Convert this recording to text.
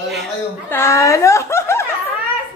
Kayo. Talo!